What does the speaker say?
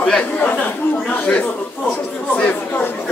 5, 6, 7.